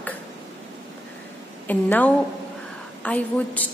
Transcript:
And now I would